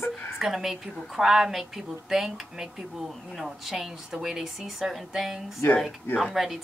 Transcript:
It's gonna make people cry, make people think, make people, you know, change the way they see certain things. Like, I'm ready.